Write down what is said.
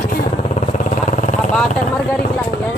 Ah, butter, margarine lang yan.